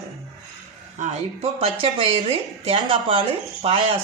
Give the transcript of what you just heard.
இப்போ பச்சை பயிறு தேங்காய் பால் பாயாசம்.